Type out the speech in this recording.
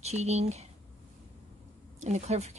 Cheating. And the